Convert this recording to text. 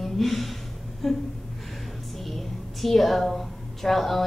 Let's see, T.O., Terrell.